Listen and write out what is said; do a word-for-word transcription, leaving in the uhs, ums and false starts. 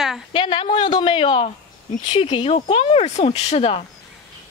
连男朋友都没有，你去给一个光棍送吃的。